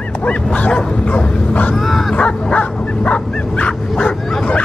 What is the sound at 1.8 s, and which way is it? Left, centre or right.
Bow-wow, centre.